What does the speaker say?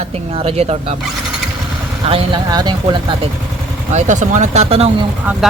Ating radiator cap. Akin lang, ating coolant natin. O, ito sa mga nagtatanong yung